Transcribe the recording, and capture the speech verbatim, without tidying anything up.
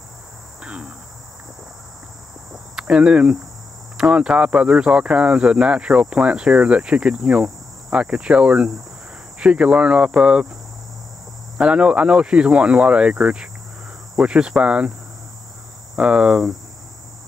And then on top of there's all kinds of natural plants here that she could, you know, I could show her and she could learn off of. And I know, I know she's wanting a lot of acreage, which is fine. Um,